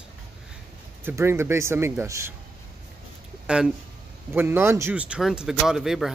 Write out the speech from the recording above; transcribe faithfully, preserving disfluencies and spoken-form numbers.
To bring the Beis Hamikdash. And when non-Jews turn to the God of Abraham,